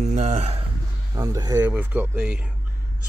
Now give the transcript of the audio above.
And under here we've got the